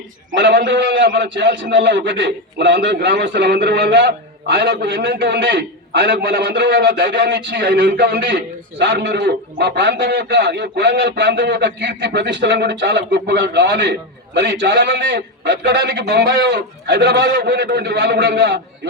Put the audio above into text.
మనమందరం మనం చేయాల్సిందల్లా ఒకటే, మనం అందరం గ్రామస్తులందరం కూడా ఆయనకు వెన్నంటూ ఉండి ఆయనకు మనమందరం కూడా ధైర్యాన్ని ఇచ్చి ఆయన వెనుక ఉండి, సార్ మీరు మా ప్రాంతం యొక్క ఈ కొడంగల్ ప్రాంతం యొక్క కీర్తి ప్రతిష్టలను కూడా చాలా గొప్పగా కావాలి. మరి చాలా మంది బ్రతకడానికి బొంబాయి, హైదరాబాద్ పోయినటువంటి వాళ్ళు కూడా.